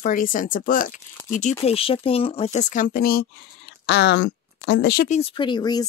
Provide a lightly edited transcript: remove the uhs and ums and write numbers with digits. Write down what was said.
40 cents a book. You do pay shipping with this company. And the shipping's pretty reasonable.